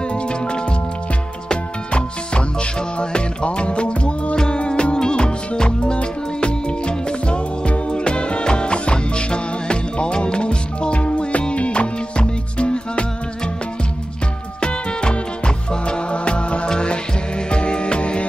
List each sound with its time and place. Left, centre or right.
0.1 s music: left
14.6 s music: left